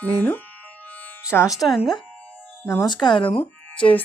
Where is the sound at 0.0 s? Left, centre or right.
Left.